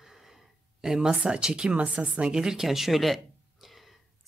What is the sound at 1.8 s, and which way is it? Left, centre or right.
Speech, right.